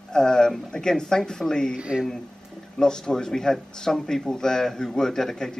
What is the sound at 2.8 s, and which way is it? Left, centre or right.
Speech, centre.